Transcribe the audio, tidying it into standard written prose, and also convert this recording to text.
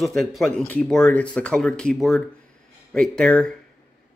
With the plug-in keyboard, it's the colored keyboard right there.